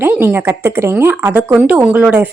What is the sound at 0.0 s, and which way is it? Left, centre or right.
Speech, right.